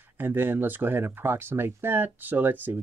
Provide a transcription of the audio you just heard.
And then let's go ahead and approximate that. So let's see, we